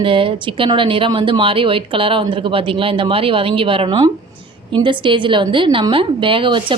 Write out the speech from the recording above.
இந்த சிக்கனோட நிறம் வந்து மாறி ஒயிட் கலராக வந்திருக்கு பார்த்தீங்களா? இந்த மாதிரி வதங்கி வரணும். இந்த ஸ்டேஜில் வந்து நம்ம வேக வச்ச